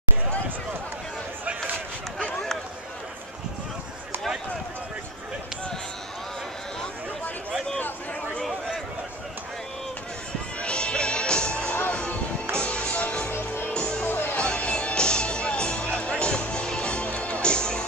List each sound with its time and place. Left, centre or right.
10.6 s music: left
14.0 s music: left
14.3 s music: left